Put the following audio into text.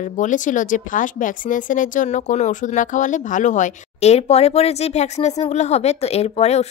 বলেছিল যে ফার্স্ট ভ্যাকসিনেশনের জন্য কোনো ওষুধ না খাওয়ালে ভালো হয়। এরপরে পরে যে ভ্যাকসিনেশনগুলো হবে তো এরপরে।